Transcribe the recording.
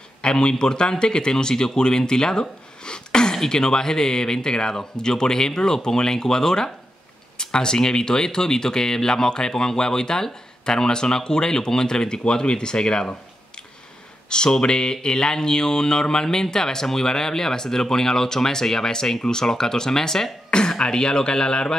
Es muy importante que esté en un sitio oscuro y ventilado y que no baje de 20 grados. Yo, por ejemplo, lo pongo en la incubadora, así evito esto, evito que las moscas le pongan huevos y tal. Está en una zona oscura y lo pongo entre 24 y 26 grados. Sobre el año normalmente, a veces es muy variable, a veces te lo ponen a los 8 meses y a veces incluso a los 14 meses, haría lo que es la larva.